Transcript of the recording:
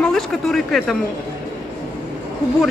Малыш, который к этому, к уборщице.